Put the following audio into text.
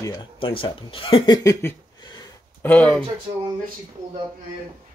Yeah, things happen. It took so long. Missy pulled up and I had.